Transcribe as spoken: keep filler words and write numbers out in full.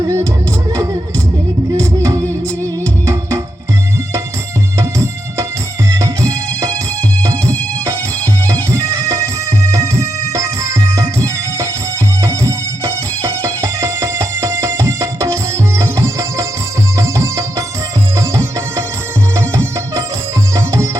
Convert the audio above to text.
பொழுது பொழுது கேட்குதே.